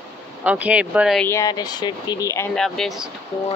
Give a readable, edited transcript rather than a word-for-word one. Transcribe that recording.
Okay, but yeah, this should be the end of this tour.